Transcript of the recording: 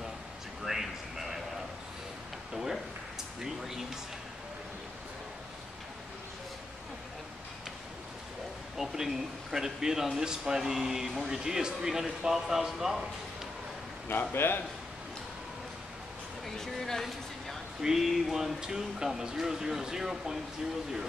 It's a grains in my lab. The where? Greens. Opening credit bid on this by the mortgagee is $312,000. Not bad. Are you sure you're not interested, John? 312,000.00.